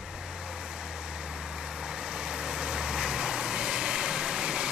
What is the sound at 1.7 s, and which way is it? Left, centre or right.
Vehicle, centre.